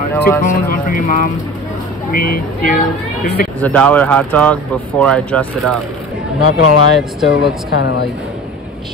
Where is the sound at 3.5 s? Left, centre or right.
Centre.